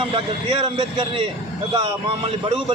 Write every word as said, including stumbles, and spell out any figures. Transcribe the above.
Doctor BR అంబేద్కర్ని ఒక మమ్మల్ని బడుగు.